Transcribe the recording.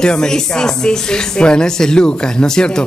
Americano. Sí. Bueno, ese es Lucas, ¿no es cierto?